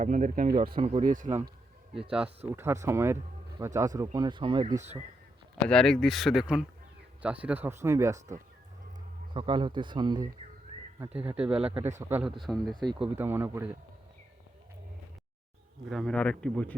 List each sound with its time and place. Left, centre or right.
0.0 s speech: right
2.0 s speech: centre; by 4.9 s right
5.6 s speech: centre
11.0 s speech: centre
12.8 s speech: centre
15.9 s speech: centre